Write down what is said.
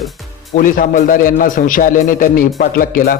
Police अंमलदार यांना संशय आल्याने त्यांनी पाठलाग केला.